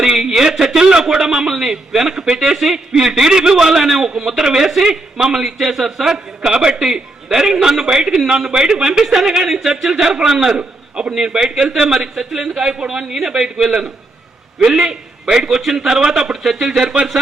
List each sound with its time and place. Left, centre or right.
0.0 s a man's voice: centre
14.8 s a man's voice: centre
16.8 s speech: right